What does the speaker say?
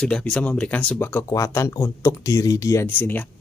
Sudah bisa memberikan sebuah kekuatan untuk diri dia di sini ya.